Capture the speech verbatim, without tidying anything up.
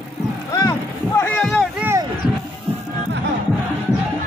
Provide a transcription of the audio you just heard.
Ah, wah iya iya, dia.